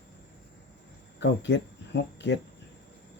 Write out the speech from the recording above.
97 67